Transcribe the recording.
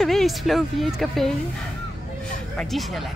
Geweest, Flovie Café. Maar die is heel lekker.